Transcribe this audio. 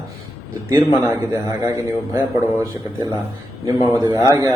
ಇದು ತೀರ್ಮಾನ ಆಗಿದೆ. ಹಾಗಾಗಿ ನೀವು ಭಯ ಪಡುವ ಅವಶ್ಯಕತೆ ಇಲ್ಲ. ನಿಮ್ಮ ಮದುವೆ ಹಾಗೆ.